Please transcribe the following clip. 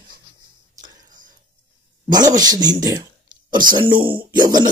ಬಹಳ ವರ್ಷದ ಹಿಂದೆ ಅವ್ರ ಸಣ್ಣ ಯೌವನ.